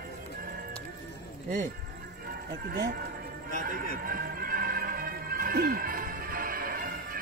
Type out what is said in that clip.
Ei, aqui dentro. Tá, tá aí dentro.